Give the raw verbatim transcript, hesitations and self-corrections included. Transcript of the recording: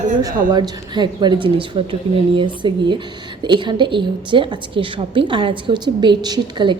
সবার জন্য একবারে জিনিসপত্র কিনে নিয়ে এসছে গিয়ে। তো এখানটা এই হচ্ছে আজকের শপিং। আর আজকে হচ্ছে বেডশিট কালেকশন।